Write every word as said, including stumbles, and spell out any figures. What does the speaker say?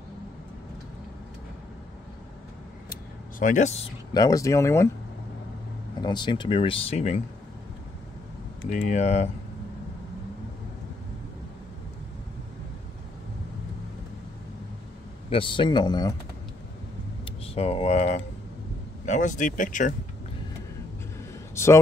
So I guess that was the only one. I don't seem to be receiving the, uh, the signal now. So, uh, that was the picture. So.